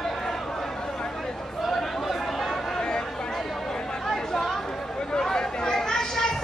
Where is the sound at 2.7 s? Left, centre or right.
Left.